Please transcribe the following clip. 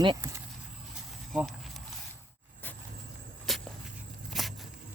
นี่ พอ